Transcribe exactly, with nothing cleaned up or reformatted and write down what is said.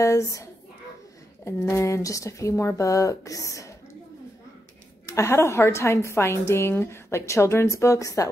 And then just a few more books. I had a hard time finding like children's books that